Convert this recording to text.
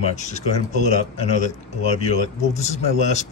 Much. Just go ahead and pull it up. I know that a lot of you are like, well, this is my last